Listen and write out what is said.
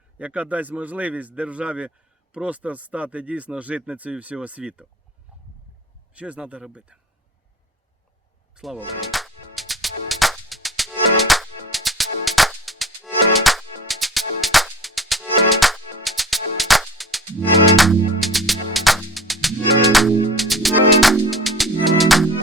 Яка дасть можливість державі просто стати дійсно житницею всього світу. Щось треба робити. Слава Україні!